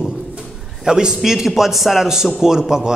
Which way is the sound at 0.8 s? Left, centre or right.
Centre.